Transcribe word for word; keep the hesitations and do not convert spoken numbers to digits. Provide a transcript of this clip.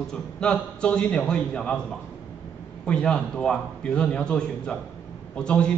准。那中心点会影响到什么？会影响很多啊，比如说你要做旋转，我中心。